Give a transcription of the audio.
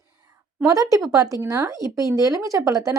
மொதல் டிப்பு பார்த்தீங்கன்னா, இப்போ இந்த எலுமிச்சை பழத்தை